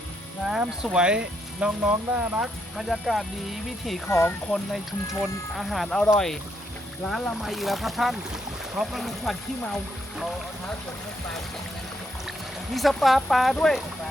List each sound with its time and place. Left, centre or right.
0.4 s speech: centre
2.7 s speech: centre
4.1 s speech: left
4.5 s speech: centre
7.4 s speech: centre
12.7 s speech: centre